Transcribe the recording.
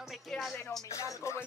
No me quiera denominar como el